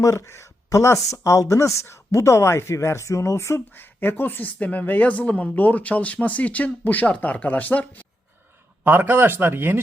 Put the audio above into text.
Plus aldınız. Bu da Wi-Fi versiyonu olsun. Ekosistemin ve yazılımın doğru çalışması için bu şart arkadaşlar. Arkadaşlar, yeni